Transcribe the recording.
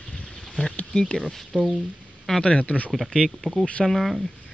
Rakytníky rostou. A tady je trošku taky pokousaná.